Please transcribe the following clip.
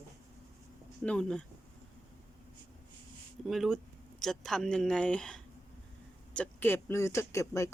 นู่นนะ ไม่รู้จะทำยังไง จะเก็บหรือจะเก็บไว้